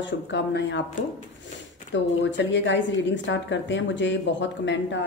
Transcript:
शुभकामनाएं आपको। तो चलिए guys, reading start करते हैं। मुझे बहुत कमेंट आ